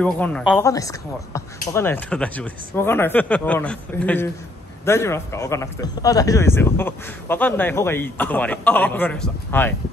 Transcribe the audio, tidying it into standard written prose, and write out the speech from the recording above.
わかんない。あ、わかんないですか。わかんないやったら大丈夫です。わかんないです。わかんないです。大丈夫なんですか？わかんなくて。あ、大丈夫ですよ。わかんない方がいいこともあります。あ、わかりました。はい。